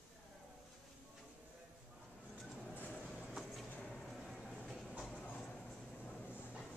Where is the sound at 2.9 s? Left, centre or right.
Centre.